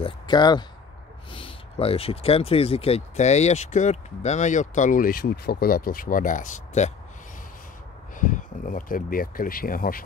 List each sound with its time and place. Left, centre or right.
0.0 s speech: centre
8.2 s speech: left